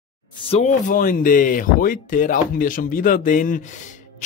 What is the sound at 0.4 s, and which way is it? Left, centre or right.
Speech, left.